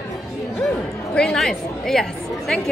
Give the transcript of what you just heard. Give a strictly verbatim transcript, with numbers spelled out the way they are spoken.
Mm, pretty nice. Yes, thank you.